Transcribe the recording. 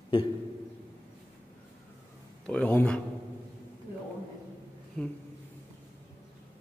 To'yog'imi. To'yog'im.